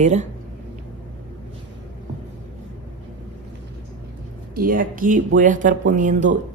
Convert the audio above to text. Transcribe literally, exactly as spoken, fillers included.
Y aquí voy a estar poniendo